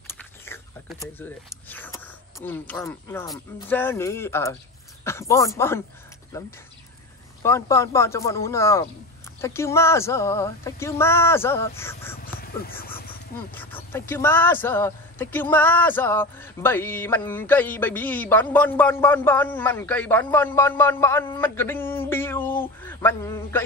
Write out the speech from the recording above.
Cứ thế giữ để. Jenny à, Bon Bon lắm. Bon Bon Bon cho bon uống nào. Thank you mother, thank you mother, thank you mother, thank you mother. Bảy mặn cây baby bon bon bon bon bon mặn cây bon bon bon bon bon mặn cái đinh biu mặn cây.